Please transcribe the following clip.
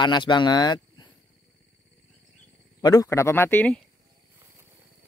Panas banget. Waduh, kenapa mati ini?